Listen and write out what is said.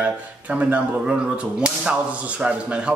Comment down below. We're on the road to 1,000 subscribers, man. Help.